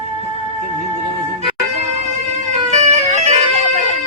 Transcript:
કેમ નીંદર આવે છે?